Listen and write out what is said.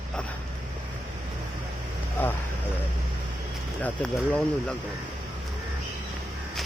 അതെ, ഇതിനകത്ത് വെള്ളമൊന്നുമില്ലെന്ന് തോന്നുന്നു.